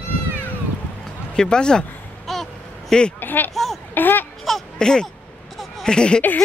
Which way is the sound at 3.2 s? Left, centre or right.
Left.